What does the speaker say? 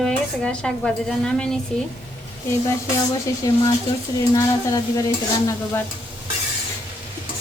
হয়ে গেছে গা, শাক ভাজিটা নামে নিছি। এই পাশে অবশেষে মাছ চচ্চড়ি নাড়াচাড়া দিবার এসে রান্না করবার।